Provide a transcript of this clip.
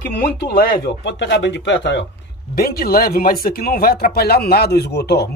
Aqui muito leve, ó. Pode pegar bem de perto aí, ó. Bem de leve, mas isso aqui não vai atrapalhar nada o esgoto, ó.